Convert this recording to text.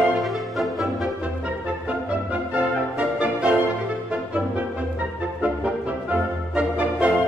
(no speech)